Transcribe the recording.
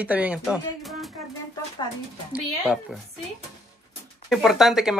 Está bien entonces. Sí, van a quedar bien tostaditas. Bien, Va, pues. Sí. Es importante que me